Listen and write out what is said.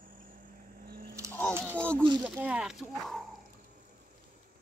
Omo guri laka.